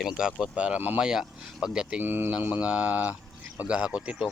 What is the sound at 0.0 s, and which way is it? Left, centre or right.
Speech, centre.